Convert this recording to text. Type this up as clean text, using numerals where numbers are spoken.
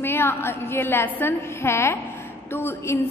में ये लेसन है, तो इन।